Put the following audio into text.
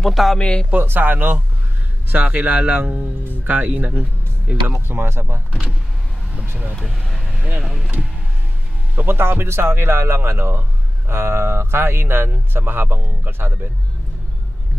Punta kami po sa ano, sa kilalang kainan. Yung lamok sumasama. Labsin natin. Pupunta kami doon sa kilalang ano, kainan sa mahabang kalsada, Ben.